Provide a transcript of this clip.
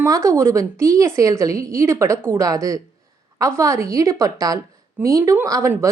ஒருவன் தீய செயல்களில் ஈடுபடக்கூடாது. அவ்வாறு ஈடுபட்டால் மீண்டும் அவன்.